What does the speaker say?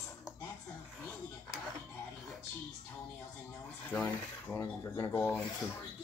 That's not really a Krabby Patty with cheese, toenails, and nose hair. John, you're gonna go all in too.